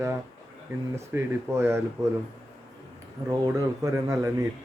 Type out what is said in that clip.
ഇന്ന സ്പീഡിൽ പോയാൽ പോലും റോഡുകൾക്ക് വരെ നല്ല.